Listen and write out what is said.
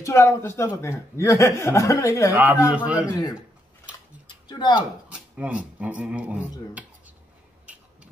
$2 worth of stuff up in here. Yeah, I mean, yeah, Obviously. $2.